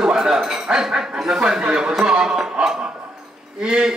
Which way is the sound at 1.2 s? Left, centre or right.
Centre.